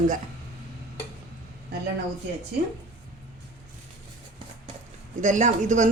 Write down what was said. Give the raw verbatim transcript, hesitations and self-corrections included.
நல்லெண்ணெய் ஊற்றியாச்சு. இதெல்லாம் இது வந்து.